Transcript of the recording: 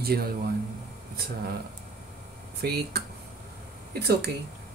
Original one. It's a fake. It's okay.